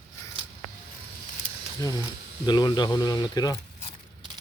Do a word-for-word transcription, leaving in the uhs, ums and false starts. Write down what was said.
Yan, dalawang dahon na lang natira.